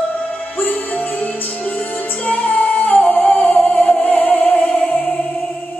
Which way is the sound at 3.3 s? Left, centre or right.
Centre.